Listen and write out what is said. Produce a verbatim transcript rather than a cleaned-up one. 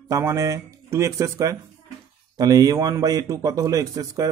তার মানে two x square. তাহলে a one by a two কত হলো? X square.